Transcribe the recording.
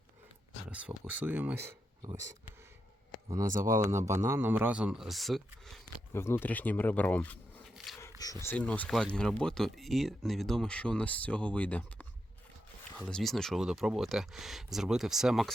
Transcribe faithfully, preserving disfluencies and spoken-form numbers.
Зараз фокусуємось. Ось. Вона завалена бананом разом з внутрішнім ребром, що сильно ускладнює роботу, і невідомо, що у нас з цього вийде. Але звісно, що буду пробувати зробити все максимально.